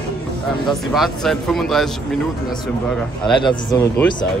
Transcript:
Dass die Wartezeit 35 Minuten ist für einen Burger. Allein, dass es so eine Durchsage.